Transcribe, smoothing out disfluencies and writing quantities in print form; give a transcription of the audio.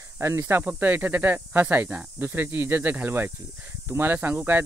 आणि निस्ता फक्त इथं तिथं हसायचा, दुसऱ्याची इज्जत घालवायची. तुम्हाला सांगू काय?